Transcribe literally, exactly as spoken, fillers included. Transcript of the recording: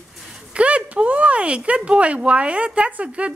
Good boy. Good boy, Wyatt. That's a good